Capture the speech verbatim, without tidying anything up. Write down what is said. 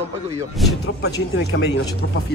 Non pago io. C'è troppa gente nel camerino, c'è troppa fila.